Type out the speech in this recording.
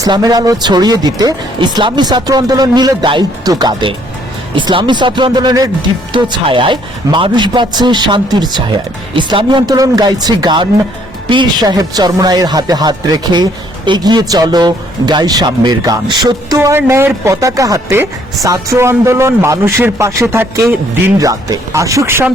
ইসলামের আলো ছড়িয়ে দিতে ইসলামী ছাত্র আন্দোলন নিল দায়িত্ব কাঁধে। ইসলামী ছাত্র আন্দোলনের দীপ্ত ছায়ায় মানুষ বাঁচে শান্তির ছায়ায়। ইসলামী আন্দোলন গাইছে গান, পীর সাহেব চরমোনাইয়ের হাতে হাত রেখে এগিয়ে চলো গাই সাম্যের গান। সত্য আর ন্যায়ের পতাকা হাতে ছাত্র আন্দোলন মানুষের পাশে থাকে দিন রাতে। আসুক।